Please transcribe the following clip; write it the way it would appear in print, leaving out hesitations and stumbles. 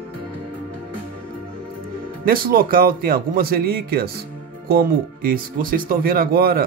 Nesse local tem algumas relíquias, como esse que vocês estão vendo agora,